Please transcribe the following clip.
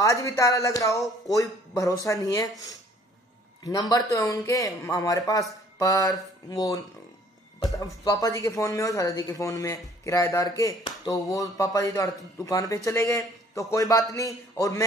आज भी ताला लग रहा हो, कोई भरोसा नहीं है। नंबर तो है उनके हमारे पास, पर वो पापा जी के फ़ोन में हो, चाचा जी के फ़ोन में, किराएदार के, तो वो पापा जी तो दुकान पे चले गए, तो कोई बात नहीं। और मैं।